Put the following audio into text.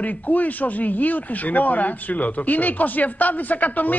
Ισοζυγίου της χώρας είναι 27 δισεκατομμύρια.